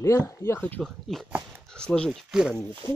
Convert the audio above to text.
Я хочу их сложить в пирамидку.